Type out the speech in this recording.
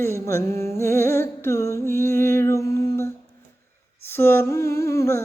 മഞ്ഞേറ്റു വീഴുന്ന സ്വർണ്ണ.